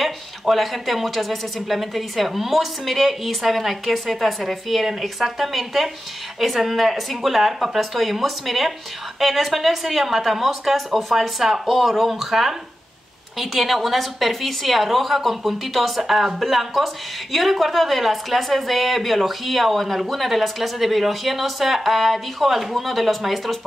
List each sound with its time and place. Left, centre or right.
0.0 s a woman's voice: centre